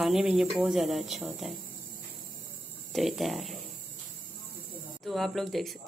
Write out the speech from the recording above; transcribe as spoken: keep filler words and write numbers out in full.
खाने में ये बहुत ज़्यादा अच्छा होता है। तो ये तैयार है। तो आप लोग देख सकते।